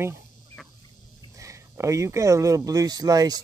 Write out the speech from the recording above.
Oh, you got a little blue slice.